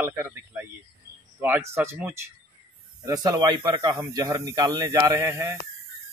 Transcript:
कर दिखलाइए। तो आज सचमुच रसल वाइपर का हम जहर निकालने जा रहे हैं।